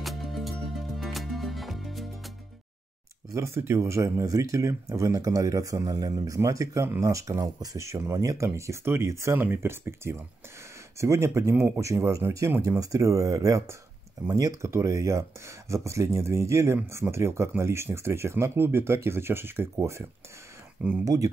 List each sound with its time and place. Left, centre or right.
0.0 s music: centre
3.3 s speech: right
12.6 s speech: right